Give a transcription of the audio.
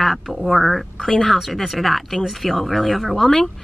Up or clean the house or this or that, things feel really overwhelming.